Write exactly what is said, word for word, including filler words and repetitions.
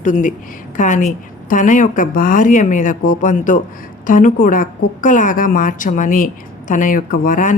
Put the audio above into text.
ఉంటుంది. కానీ తన యొక్క భార్య మీద కోపంతో తను కూడా కుక్కలాగా మార్చమని తన యొక్క వరాన్ని.